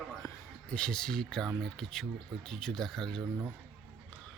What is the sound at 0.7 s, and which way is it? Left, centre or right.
Speech, centre.